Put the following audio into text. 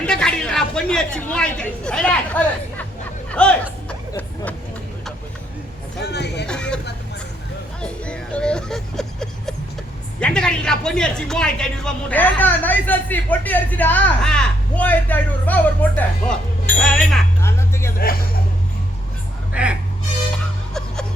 எந்த கடையிலடா பொன்னி அரிசி 3000? ஏய். எந்த கடையிலடா பொன்னி அரிசி 3500 ரூபாய் மூட்டை? ஏண்டா நைஸ் அரிசி பொட்டி அரிசிடா. ஆ. 3500 ரூபாய் ஒரு மூட்டை. ஓ, ஏய், வைம்மா. ஆ.